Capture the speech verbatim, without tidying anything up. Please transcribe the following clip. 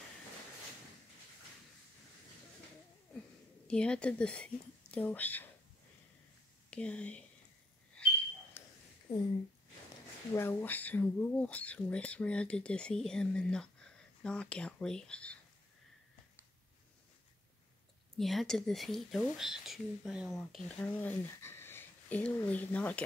You had to defeat those guys in Rules race where you had to defeat him in the knockout race. You had to defeat those two by unlocking Carla in the Italy knockout.